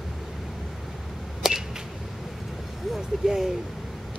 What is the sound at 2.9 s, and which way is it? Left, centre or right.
Speech, centre.